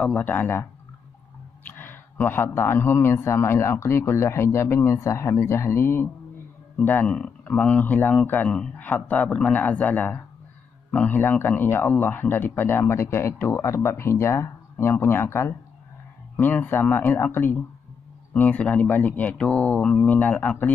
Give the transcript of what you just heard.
Allah Ta'ala. Wa hatta anhum min sama'il aqli kulla hijabin min sahabil jahli, dan menghilangkan, hatta bermakna azala, menghilangkan ia Allah daripada mereka itu arbab hijah yang punya akal, min sama'il aqli. Ini sudah dibalik, iaitu minal aqli.